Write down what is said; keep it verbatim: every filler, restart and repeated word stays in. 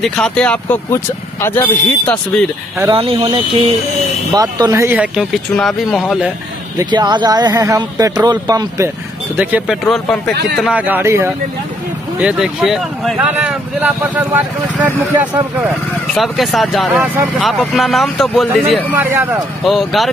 दिखाते हैं आपको कुछ अजब ही तस्वीर। हैरानी होने की बात तो नहीं है क्योंकि चुनावी माहौल है। देखिए आज आए हैं हम पेट्रोल पंप पे, तो देखिए पेट्रोल पंप पे कितना गाड़ी है, ये देखिए। जिला परिषद, वार्ड कमिश्नर, मुखिया सबके सबके साथ जा रहे हैं। आप अपना नाम तो बोल दीजिए। कुमार यादव। ओ घर।